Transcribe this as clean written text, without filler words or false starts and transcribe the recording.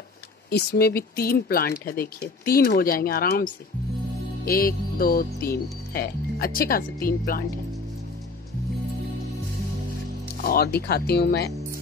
इसमें भी 3 प्लांट है, देखिए 3 हो जाएंगे आराम से, 1 2 3 है, अच्छे खासे 3 प्लांट है। और दिखाती हूँ मैं।